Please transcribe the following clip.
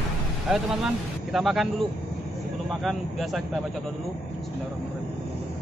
Ayo teman-teman, kita makan dulu. Sebelum makan biasa kita baca doa dulu. Bismillahirrahmanirrahim.